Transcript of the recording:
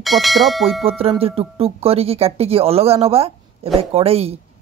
ପତ୍ର, ପୋଇପତ୍ର ଏମିତି ଟୁକ୍ ଟୁକ୍ କରିକି କାଟିକି ଅଲଗା ନେବା। ଏବେ କଡ଼େଇ।